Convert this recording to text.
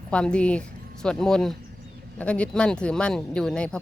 ความดีสวดมนต์ แล้วก็ยึดมั่นถือมั่นอยู่ในพระ